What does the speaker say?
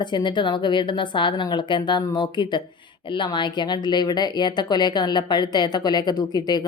ചെന്നിട്ട് നമുക്ക് വേണ്ടുന്ന സാധനങ്ങളൊക്കെ എന്താണെന്ന് നോക്കിയിട്ട് എല്ലാം വാങ്ങിക്കാം. കണ്ടില്ലേ, ഇവിടെ ഏത്തക്കൊലയൊക്കെ നല്ല പഴുത്ത ഏത്തക്കൊലയൊക്കെ തൂക്കിയിട്ടേക്കുന്നു.